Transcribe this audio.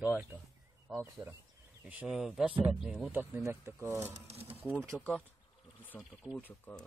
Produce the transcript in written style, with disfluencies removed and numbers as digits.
Rajta, hangszeren. És be szeretném mutatni nektek a kulcsokat, viszont a kulcsokkal.